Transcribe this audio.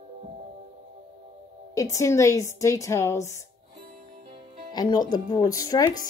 It's in these details and not the broad strokes.